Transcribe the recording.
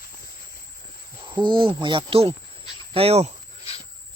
Hu, ma yak tung. Đây ô.